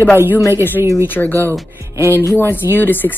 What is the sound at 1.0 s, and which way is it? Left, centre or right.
Speech, left.